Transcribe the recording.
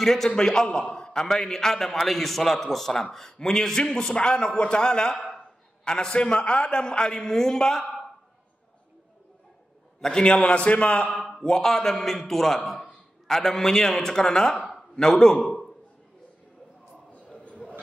Created by Allah ambaye ni Adam alayhi salatu wassalam. Mwenyezi Mungu Subhanahu wa Ta'ala anasema Adam alimuumba, lakini Allah anasema wa Adam min turabi, Adam mwenyewe ametokana na udongo.